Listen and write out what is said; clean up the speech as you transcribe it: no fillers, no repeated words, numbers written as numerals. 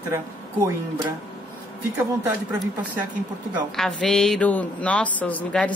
Coimbra. Fica à vontade para vir passear aqui em Portugal. Aveiro, nossa, os lugares.